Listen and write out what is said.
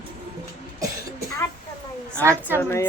8 नाही.